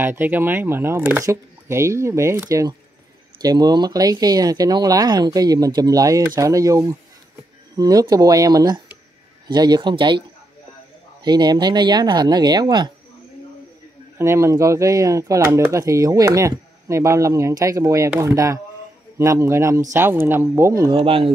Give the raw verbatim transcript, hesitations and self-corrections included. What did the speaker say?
Tới cái máy mà nó bị xúc gãy bể hết trơn. Trời mưa mất lấy cái cái nón lá không cái gì mình chùm lại sợ nó vô nước cái boe mình á, sợ giật không chạy. Thì này em thấy nó giá nó thành nó rẻ quá. Anh em mình coi cái có làm được thì hú em nha. Này ba mươi lăm ngàn cái cái boe của Honda, năm ngựa năm, sáu ngựa năm, bốn ngựa ba ngựa.